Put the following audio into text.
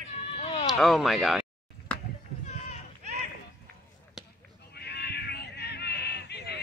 Oh my gosh.